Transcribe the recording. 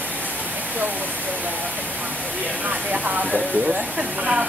If Joel was still there, I think it might be a harder. Is that Joel?